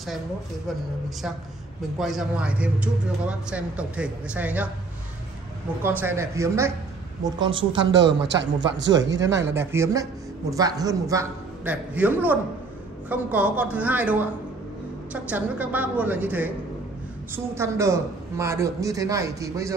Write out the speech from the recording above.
Xem nốt cái phần bình xăng. Mình quay ra ngoài thêm một chút cho các bác xem tổng thể của cái xe nhá. Một con xe đẹp hiếm đấy. Một con Su Thunder mà chạy 1,5 vạn như thế này là đẹp hiếm đấy. 1 vạn hơn 1 vạn, đẹp hiếm luôn. Không có con thứ hai đâu ạ. Chắc chắn với các bác luôn là như thế. Su Thunder mà được như thế này thì bây giờ.